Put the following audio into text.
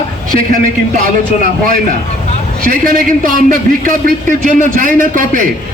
সেখানে কিন্তু আলোচনা হয় না। সেখানে কিন্তু আমরা ভিক্ষাবৃত্তির জন্য যাই না কপে।